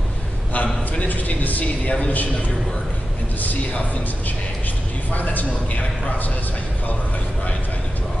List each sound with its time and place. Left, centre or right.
0.5 s a sound: left
3.3 s a man's voice: left
5.1 s a man's voice: left